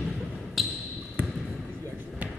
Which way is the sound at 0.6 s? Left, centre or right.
Centre.